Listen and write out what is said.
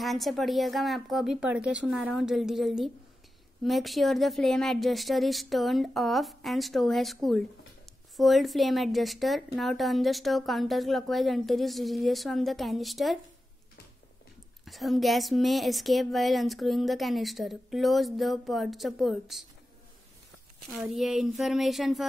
ध्यान से पढ़िएगा, मैं आपको अभी पढ़ के सुना रहा हूँ जल्दी जल्दी। Make sure the flame adjuster is turned off and stove has cooled. Fold flame adjuster. Now turn the stove counterclockwise until it releases from the canister. Some gas may escape while unscrewing the canister. Close the pot supports. और ये information for